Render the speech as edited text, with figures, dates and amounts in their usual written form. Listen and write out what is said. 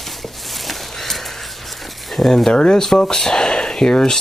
And there it is, folks. Here's